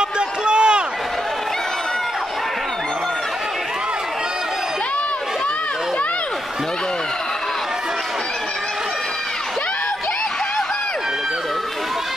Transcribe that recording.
The clock! Come on. Go, go, go! No go. Go, get over!